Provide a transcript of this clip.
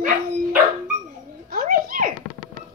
Oh, right here.